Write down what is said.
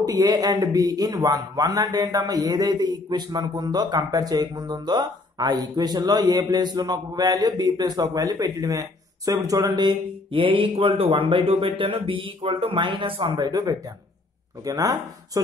A and B in 1. 1 అంటే ఏంటమ్మా, ఏదైతే ఈక్వేషన్ మనకు ఉందో కంపేర్ చేయకముందు ఉందో ఆ ఈక్వేషన్ లో ఏ ప్లేస్ లో ఒక value, B place లో ఒక వాల్యూ పెట్టడమే. సో ఇప్పుడు చూడండి, a equal to 1/2 పెట్టాను, b equal to -1/2 పెట్టాను. ఓకేనా? సో